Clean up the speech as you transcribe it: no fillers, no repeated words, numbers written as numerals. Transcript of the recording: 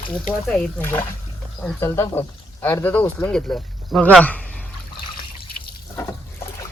उठवायचं आहेत म्हणजे उचलता बघ, अर्ध तर उचलून घेतलं. बघा.